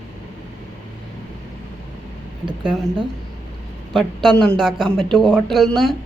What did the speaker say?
എടുക്കാൻ വേണ്ട, പെട്ടെന്ന് ഉണ്ടാക്കാൻ പറ്റും. ഹോട്ടലിൽ നിന്ന്.